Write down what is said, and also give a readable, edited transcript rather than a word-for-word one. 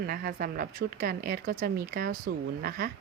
นะคะสำหรับชุดกันแอดก็จะมี 90 นะคะ